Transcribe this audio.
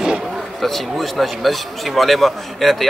Dat zien, hoe is Najib? Najib zien we alleen maar in het theater.